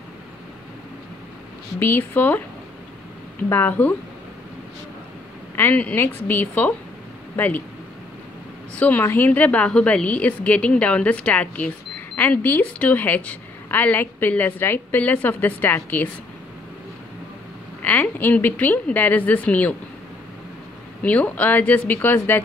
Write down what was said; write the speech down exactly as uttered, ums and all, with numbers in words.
B for Bahu and next B for Bali. So Mahendra Bahubali is getting down the staircase, and these two H are like pillars, right? Pillars of the staircase. And in between there is this mu. Mu, uh, just because that